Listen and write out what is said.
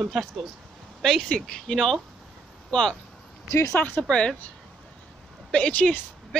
Tesco's. Basic, you know? But two slices of bread, bit of cheese.